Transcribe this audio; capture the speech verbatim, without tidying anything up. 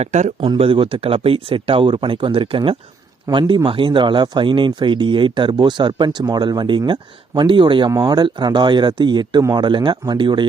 Tractor ஒன்பது கொத்து கலப்பை செட்டாக விற்பனைக்கு வந்திருக்குங்க. வண்டி மகேந்திராவில் five nine five D I turbo Sarpanch model வண்டிங்க. வண்டியுடைய மாடல் ரெண்டாயிரத்தி எட்டு மாடலுங்க. வண்டியுடைய.